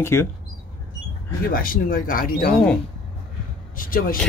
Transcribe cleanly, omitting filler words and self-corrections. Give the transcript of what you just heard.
Thank you. 이게 맛있는 거야, 이거 알이랑. 오. 진짜 맛있는.